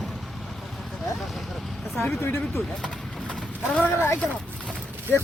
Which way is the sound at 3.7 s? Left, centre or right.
Centre.